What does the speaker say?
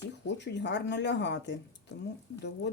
Хочуть гарно лягати, тому доводиться.